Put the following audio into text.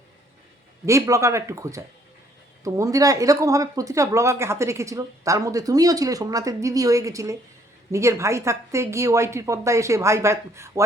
যেই ব্লগাররা একটু খোঁচায়। তো মন্দিরা এরকমভাবে প্রতিটা ব্লগারকে হাতে রেখেছিল, তার মধ্যে তুমিও ছিলে, সোমনাথের দিদি হয়ে গেছিলে। নিজের ভাই থাকতে গিয়ে ওয়াইটির পর্দায় এসে ভাই।